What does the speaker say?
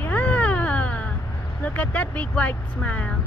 Yeah. Look at that big white smile.